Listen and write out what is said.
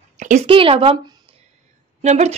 इसके अलावा नंबर